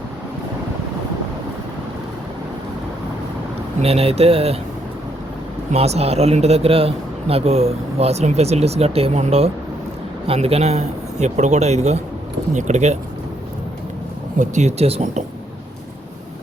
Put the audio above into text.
నేనైతే మా సార్ వాళ్ళ ఇంటి దగ్గర నాకు వాష్రూమ్ ఫెసిలిటీస్ గట్రా ఏమి ఉండవు. అందుకనే ఎప్పుడు కూడా ఇదిగో ఇక్కడికే వచ్చి యూజ్ చేసుకుంటాం.